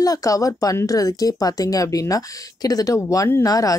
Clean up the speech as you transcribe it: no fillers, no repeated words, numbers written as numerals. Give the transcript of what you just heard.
Cover பண்ணுறதுக்கே பார்த்தீங்க அப்படின்னா கிட்டத்தட்ட 1 hour.